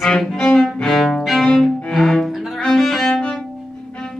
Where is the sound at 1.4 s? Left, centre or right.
Centre.